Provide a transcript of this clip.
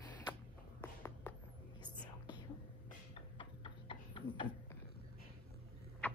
You're so cute.